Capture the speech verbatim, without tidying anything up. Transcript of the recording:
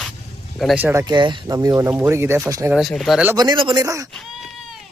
ಗಣೇಶ ಇಡಕ್ಕೆ. ನಮ್ಮ ನಮ್ಮ ಊರಿಗಿದೆ ಫಸ್ಟ್ನೇ ಗಣೇಶ ಇಡ್ತಾರೆ. ಎಲ್ಲ ಬನ್ನಿರ ಬನ್ನಿರ.